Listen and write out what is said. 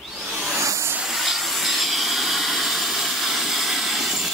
(no speech)